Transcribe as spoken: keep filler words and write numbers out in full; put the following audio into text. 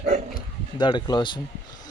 ഇത് അടുക്കള വശം.